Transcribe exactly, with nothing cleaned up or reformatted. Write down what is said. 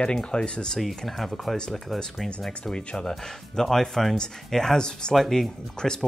Getting closer so you can have a close look at those screens next to each other. The iPhones, it has slightly crisper